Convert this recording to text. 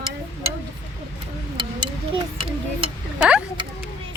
ಹಾಂ.